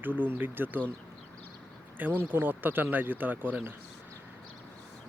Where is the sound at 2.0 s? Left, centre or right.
Right.